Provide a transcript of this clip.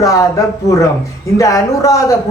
அனுராதபுரம். இந்த அனுராதபுரம்.